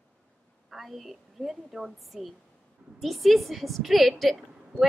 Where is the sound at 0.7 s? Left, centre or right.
Centre.